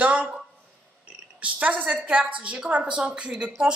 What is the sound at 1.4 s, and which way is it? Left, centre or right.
A woman's voice, right.